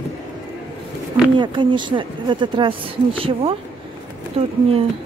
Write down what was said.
Мне, конечно, в этот раз ничего тут не